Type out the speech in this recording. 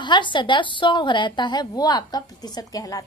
हर सदैव 100 रहता है, वो आपका प्रतिशत कहलाता है।